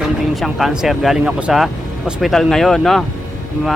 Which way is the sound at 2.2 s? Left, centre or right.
Centre.